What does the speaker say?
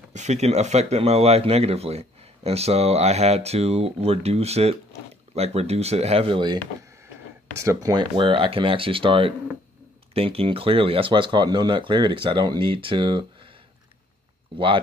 Freaking affected my life negatively. And so I had to reduce it heavily to the point where I can actually start thinking clearly. That's why it's called NoNut Clarity, because I don't need to watch.